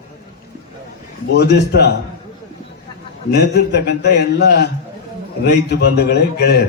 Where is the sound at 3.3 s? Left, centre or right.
Left.